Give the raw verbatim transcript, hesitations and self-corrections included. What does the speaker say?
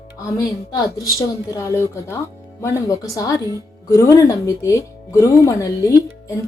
ఆమె ఎంత అదృష్టవంతురాలో కదా. మనం ఒకసారి గురువును నమ్మితే గురువు మనల్ని ఎంత.